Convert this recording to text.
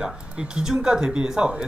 기준가 대비해서.